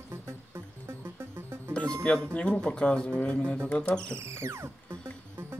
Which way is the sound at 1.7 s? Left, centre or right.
Centre.